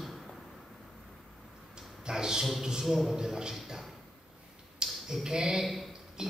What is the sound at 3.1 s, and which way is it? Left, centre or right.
Speech, centre.